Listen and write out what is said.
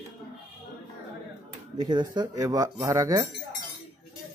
देखिए दोस्तों ये बाहर आ गया।